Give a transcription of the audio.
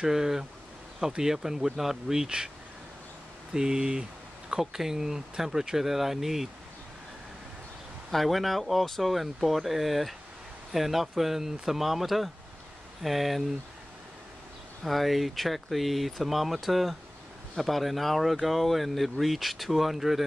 Of the oven would not reach the cooking temperature that I need. I went out also and bought an oven thermometer, and I checked the thermometer about an hour ago and it reached 200.